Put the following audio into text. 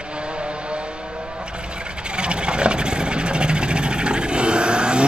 (no speech)